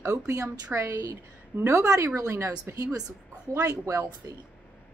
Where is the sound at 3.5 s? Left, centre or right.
Right.